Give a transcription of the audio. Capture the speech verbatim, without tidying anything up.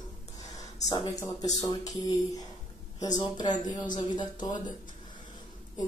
Sabe aquela pessoa que rezou para Deus a vida toda e